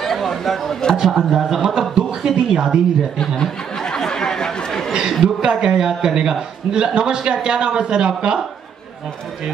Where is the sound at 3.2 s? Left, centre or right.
Centre.